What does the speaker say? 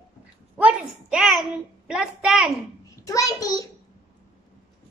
What is 10 plus 10? 20.